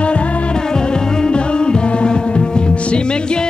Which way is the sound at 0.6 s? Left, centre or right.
Left.